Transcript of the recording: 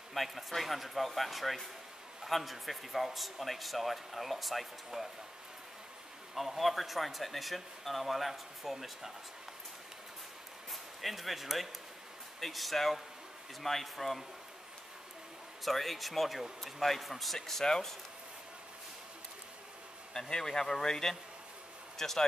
Making a 300 volt battery, 150 volts on each side, and a lot safer to work on. I'm a hybrid train technician and I'm allowed to perform this task. Individually, each cell is made from, sorry, each module is made from 6 cells. And here we have a reading just over.